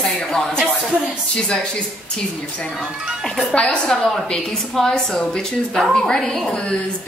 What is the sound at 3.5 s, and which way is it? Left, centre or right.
Speech, left.